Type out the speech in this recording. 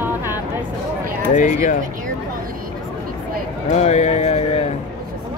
All have this. Yeah, There you go. The air quality just keeps like. Oh, yeah.